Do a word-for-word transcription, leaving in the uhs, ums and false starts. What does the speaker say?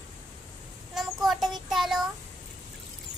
നമുക്ക് ഓട്ട വിട്ടാലോ?